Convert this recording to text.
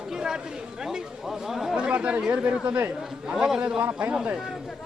ఇబ్బంది పడతారు, ఏరు పెరుగుతుంది, మన దగ్గర లేదు, వాన పైన ఉంది.